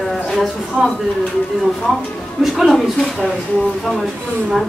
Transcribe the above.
À la souffrance des enfants. مش كلهم ils souffrent، فما شكون.